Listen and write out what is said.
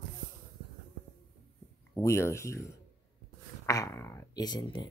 We are here. Ah, isn't it?